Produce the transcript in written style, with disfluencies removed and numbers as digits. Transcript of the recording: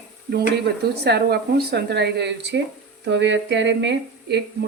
ડુંગળી બધું જ સારું આપણું સંતળાઈ ગયું છે. તો હવે અત્યારે મેં એક